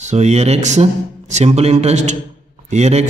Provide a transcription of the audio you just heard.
So here X, simple interest, here X.